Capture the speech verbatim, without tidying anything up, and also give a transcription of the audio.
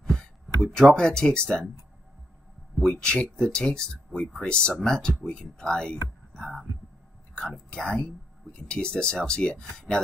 We drop our text in, we check the text, we press submit, we can play um, kind of game, we can test ourselves here. Now.